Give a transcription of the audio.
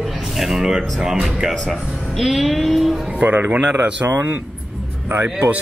En un lugar que se llama Mi Casa. Por alguna razón hay